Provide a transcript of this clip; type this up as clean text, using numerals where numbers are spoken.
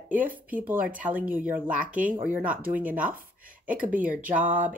If people are telling you you're lacking or you're not doing enough, it could be your job.